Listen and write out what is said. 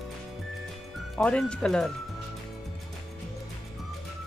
Orange color.